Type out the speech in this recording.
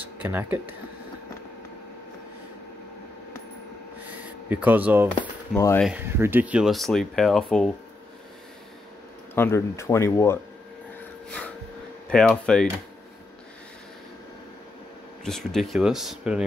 Kinnakeet because of my ridiculously powerful 120 watt power feed. Just ridiculous. But anyway.